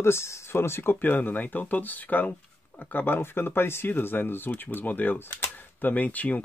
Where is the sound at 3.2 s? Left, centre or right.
Left.